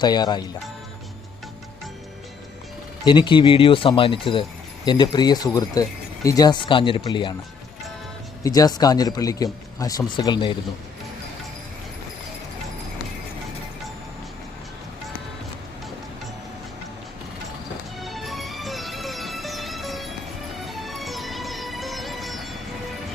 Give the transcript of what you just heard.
തയ്യാറായില്ല. എനിക്ക് ഈ വീഡിയോ സമ്മാനിച്ചത് എന്റെ പ്രിയ സുഹൃത്ത് ഇജാസ് കാഞ്ഞിരപ്പള്ളിയാണ്. ഇജാസ് കാഞ്ഞിരപ്പള്ളിക്കും ആശംസകൾ നേരുന്നു.